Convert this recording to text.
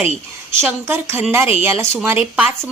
शंकर खंदारे याला सुमारे 5.